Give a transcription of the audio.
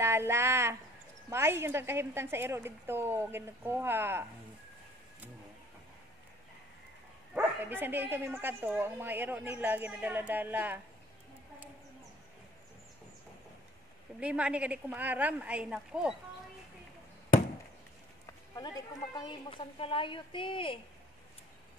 Dala. Maayo yung kahimtang sa iro didto ginkuha. Kay bisan diin kami makadto, ang mga iro nila ginadala-dala. Problema ani kay di ko maaram, ay nako. Hala, di ko makahimo san kalayo, te.